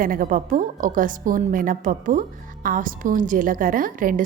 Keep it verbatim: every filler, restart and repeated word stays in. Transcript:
శనగపప్పు, ఒక స్పూన్ మినప్పప్పు, హాఫ్ స్పూన్ జీలకర్ర, రెండు.